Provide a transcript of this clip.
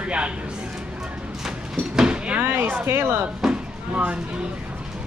Nice, Caleb. Come on, D.